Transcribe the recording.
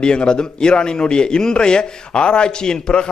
அப்படிங்கிறதும் ஈரானினுடைய இன்றைய ஆராய்ச்சியின்.